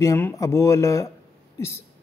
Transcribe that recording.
हम अबो वाला इस।